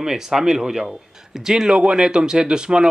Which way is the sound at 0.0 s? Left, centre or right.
Centre.